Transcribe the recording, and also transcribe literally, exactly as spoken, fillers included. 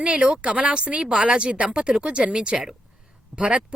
చెన్నైలో కమలాసిని, బాలాజీ దంపతులకు జన్మించాడు. భరత్.